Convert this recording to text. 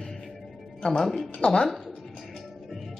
Aman, aman.